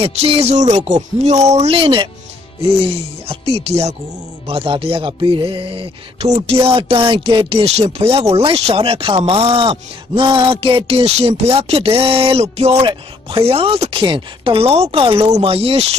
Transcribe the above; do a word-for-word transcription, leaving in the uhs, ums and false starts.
ကျေးဇူးတော်ကိုမျှော်လင့်တဲ့အေးအတိတရားကိုဘာသာတရားကပေးတယ်။ထိုတရားတိုင်းကယ်တင်ရှင်ဘုရားကိုလိုက်ရှာတဲ့အခါမှာငါကယ်တင်ရှင်ဘုရားဖြစ်တယ်လို့ပြောတဲ့ဘုရားသခင်တလောကလုံးမှာယေရှု။